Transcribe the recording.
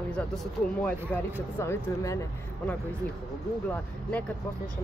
I zato su tu moje drugarice da savetuju mene onako iz njihovog ugla. Nekad poslušam.